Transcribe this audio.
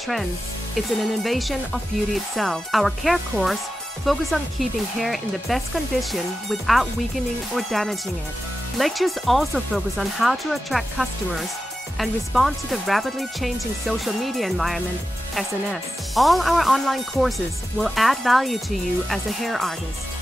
trends, it's an innovation of beauty itself. Our care course focuses on keeping hair in the best condition without weakening or damaging it. Lectures also focus on how to attract customers and respond to the rapidly changing social media environment, SNS. All our online courses will add value to you as a hair artist.